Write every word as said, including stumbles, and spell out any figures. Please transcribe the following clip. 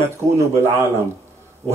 تكونوا بالعالم.